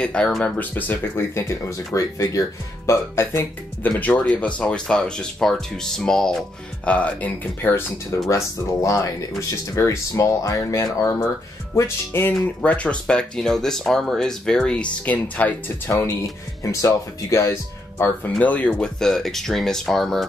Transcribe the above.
I remember specifically thinking it was a great figure, but I think the majority of us always thought it was just far too small in comparison to the rest of the line. It was just a very small Iron Man armor, which in retrospect, you know, this armor is very skin tight to Tony himself. If you guys are familiar with the Extremis armor.